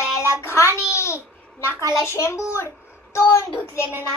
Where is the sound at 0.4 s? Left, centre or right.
Left.